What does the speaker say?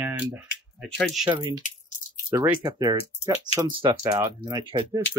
And I tried shoving the rake up there, got some stuff out, and then I tried this,